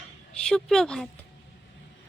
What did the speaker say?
সুপ্রভাত।